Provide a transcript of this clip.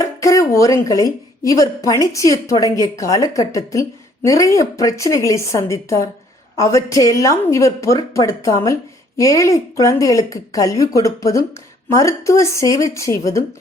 கடற்கரை ஓரங்களில் இவர் பணி செய்ய தொடங்கிய காலகட்டத்தில் நிறைய பிரச்சனைகளை சந்தித்தார். அவற்றையெல்லாம் இவர் பொருட்படுத்தாமல் ஏழை குழந்தைகளுக்கு கல்வி கொடுப்பதும் மருத்துவ சேவை செய்வதும்.